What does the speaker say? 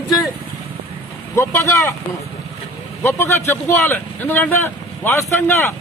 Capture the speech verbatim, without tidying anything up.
గొప్పగా గొప్పగా చెప్పుకోవాలి. ఎందుకంటే వాస్తవంగా.